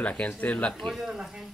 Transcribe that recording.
La gente es la que.